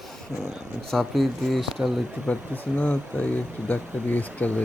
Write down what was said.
চাপিয়ে দিয়ে স্টার লইতে পারতেছি না, তাই একটু ধাক্কা দিয়ে স্টার।